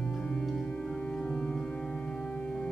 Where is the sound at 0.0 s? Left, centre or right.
Centre.